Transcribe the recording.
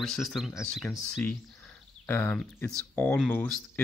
Resistant, as you can see, it's almost.